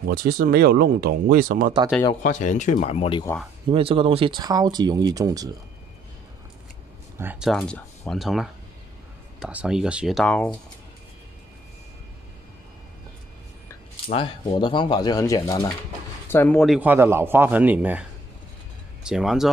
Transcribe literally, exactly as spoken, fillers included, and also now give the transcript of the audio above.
我其实没有弄懂为什么大家要花钱去买茉莉花，因为这个东西超级容易种植。来，这样子完成了，打上一个斜刀。来，我的方法就很简单了，在茉莉花的老花盆里面剪完之后。